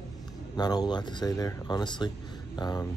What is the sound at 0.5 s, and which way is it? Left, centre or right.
Speech, centre.